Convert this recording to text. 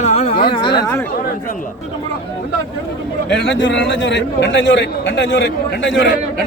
200 200 200 200 200.